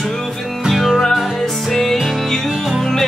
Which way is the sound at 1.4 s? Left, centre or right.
Centre.